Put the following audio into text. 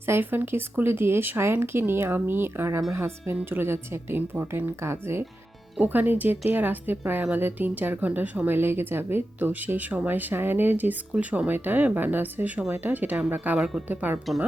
সাইফানকে স্কুলে দিয়ে সায়ানকে নিয়ে আমি আর আমার হাজব্যান্ড চলে যাচ্ছি একটা ইম্পর্টেন্ট কাজে। ওখানে যেতে আর আসতে প্রায় আমাদের 3-4 ঘন্টা সময় লেগে যাবে। তো সেই সময় সায়ানের যে স্কুল সময়টা বা নার্সারির সময়টা সেটা আমরা কাভার করতে পারবো না।